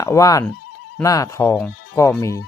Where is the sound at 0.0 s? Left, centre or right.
Centre.